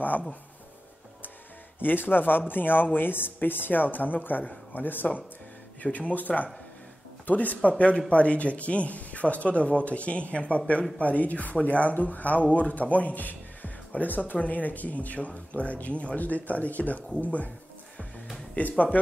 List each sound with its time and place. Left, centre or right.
1.8 s speech: left
5.8 s a man's voice: left
7.7 s a man's voice: left
18.6 s a man's voice: left